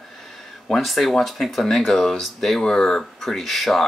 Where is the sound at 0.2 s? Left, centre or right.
Centre.